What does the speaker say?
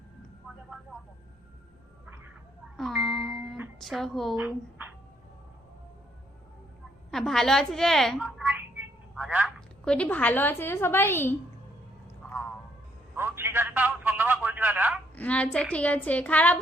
আচ্ছা, ହଉ। ভালো আছে যে? ଆଜ୍ଞା। কইটি ভালো আছে যে সবাই? হଉ, ঠিক আছে, তাও সন্ধ্যাবেলা করে দিবা, হ্যাঁ। আচ্ছা, ঠিক আছে। খারাপ।